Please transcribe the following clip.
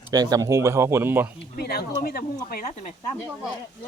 แบ่งตำฮุงไปฮอหุ่นมันบ่ มีดาวกูมีแต่พุ่งเอาไปแล้วใช่ไหมตาม